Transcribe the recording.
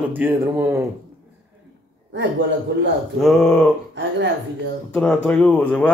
Dietro, ma. Non è uguale a quell'altro. No. La grafica. Tutta un'altra cosa,